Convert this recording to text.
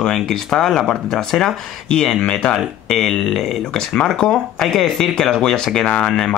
En cristal la parte trasera y en metal lo que es el marco. Hay que decir que las huellas se quedan